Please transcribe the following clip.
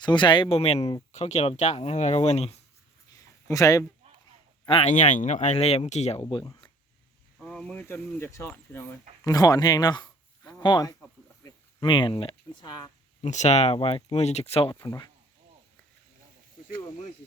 สงสัยบ่แม่นเขาเกี่ยวรับจ้างอะไรก็ว่านี่ สงสัยอ้ายใหญ่เนาะ อ้ายแหลมเกี่ยวเบิ่ง อ๋อ มือจนอยากซอดพี่น้องเอ้ย มันฮ้อนแฮงเนาะ ฮ้อน ข้าวเปลือกเด้ แม่นแหละ มันซา มันซาว่ามือจนจักซอดเพิ่นว่า กูชื่อว่ามือสิ